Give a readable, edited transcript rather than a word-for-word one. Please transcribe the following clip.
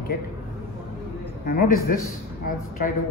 Get. Now notice this. I'll try to